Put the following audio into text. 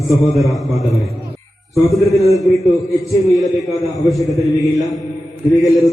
ಸಹೋದರ ಬಾಂಧವರೇ, ಸ್ವಾತಂತ್ರ್ಯ ದಿನದ ಕುರಿತು ಹೆಚ್ಚೇನು ಹೇಳಬೇಕಾದ ಅವಶ್ಯಕತೆ ನಿಮಗಿಲ್ಲ. ನಿಮಗೆಲ್ಲರೂ.